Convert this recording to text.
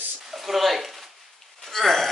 I've got to like.